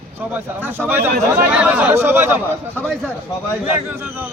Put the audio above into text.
সবাই স্যার, আমরা সবাই যাবো, সবাই যাবো। সবাই স্যার। সবাই।